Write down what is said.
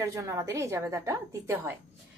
জন্য আমাদের এই জাবেদাটা দিতে হয়।